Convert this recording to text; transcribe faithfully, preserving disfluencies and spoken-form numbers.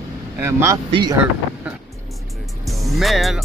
And my feet hurt. Man,